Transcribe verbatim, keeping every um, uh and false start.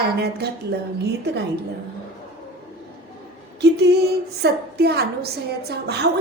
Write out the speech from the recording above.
पाळण्यात घातलं, गीत गायलं. किती सत्य अनुसयाचा भाव.